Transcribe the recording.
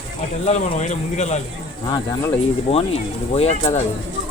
అటు వెళ్ళాలి మనం, అయినా ముందుకెళ్ళాలి. జనరల్ ఇది పోని, ఇది పోయాక కదా అది.